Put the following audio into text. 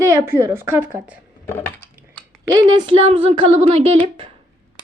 Yapıyoruz kat kat. Yeniden silahımızın kalıbına gelip.